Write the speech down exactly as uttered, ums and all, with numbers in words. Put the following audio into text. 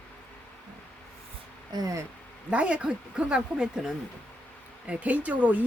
에, 나의 건강 코멘트는 에, 개인적으로.